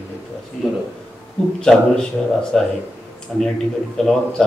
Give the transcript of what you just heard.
अशी खूप चांगलं शहर असं आहे आणि या ठिकाणी कलावंत.